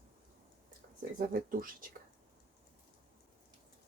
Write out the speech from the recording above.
Така завитушечка.